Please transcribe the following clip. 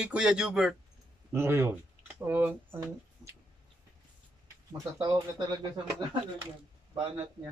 Kuya Jubert. Ano yun? Oh, matatawa ka talaga sa mga ano niya, banat niya.